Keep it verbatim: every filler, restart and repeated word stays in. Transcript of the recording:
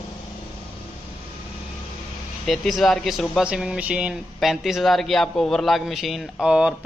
तैंतीस हज़ार की सरूबा सीमिंग मशीन, पैंतीस हज़ार की आपको ओवरलॉक मशीन और।